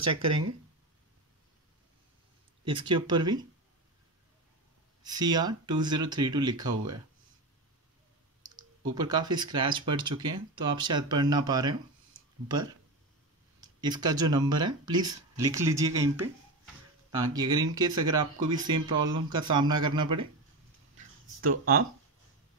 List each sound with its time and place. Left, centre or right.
0.0 s speech: centre
2.6 s speech: centre
5.0 s speech: centre
8.8 s speech: centre
21.4 s speech: right